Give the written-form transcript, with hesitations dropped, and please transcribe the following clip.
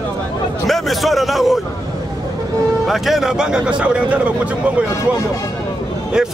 Même histoire na oyo bakei na banque ya Kasai Oriental, bakuti mbongo ya 3 mois.